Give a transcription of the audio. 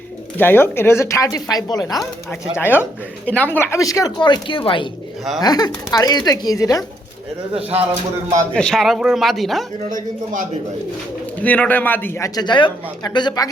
যাই হোক, এটা হচ্ছে 35 বলে না? আচ্ছা, যাই হোক, এই নামগুলো আবিষ্কার করে কে ভাই? হ্যাঁ। হ্যাঁ? আর এটা কি যেটা? এটা হচ্ছে সারামপুরের মাদি। সারাপুরের মাদি না? তিনোটা কিন্তু মাদি ভাই। তিনোটাই মাদি। আচ্ছা, যাই হোক, একটা হচ্ছে।